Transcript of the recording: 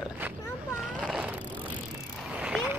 بابا.